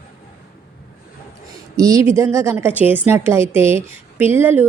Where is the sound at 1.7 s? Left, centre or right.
Centre.